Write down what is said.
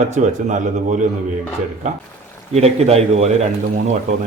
അടച്ച് വെച്ച് നല്ലതുപോലെ ഒന്ന് വേവിച്ചെടുക്കാം. ഇടയ്ക്ക് ഇതാ ഇതുപോലെ 2-3 വട്ടം ഒന്ന്.